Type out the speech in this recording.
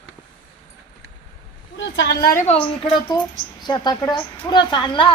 कुठं चालला रे भाऊ इकडं तू शेताकडं कुठं चालला?